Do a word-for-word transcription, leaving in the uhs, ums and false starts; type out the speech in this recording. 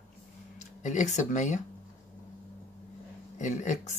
ال X بمية، ال X.